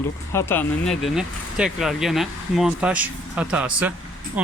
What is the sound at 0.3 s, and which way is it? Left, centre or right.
Speech, centre.